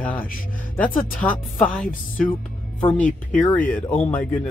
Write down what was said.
Gosh, that's a top 5 soup for me, period. Oh my goodness.